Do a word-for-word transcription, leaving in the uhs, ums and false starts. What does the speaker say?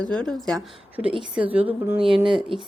Yazıyoruz ya. Şurada x yazıyordu. Bunun yerine x.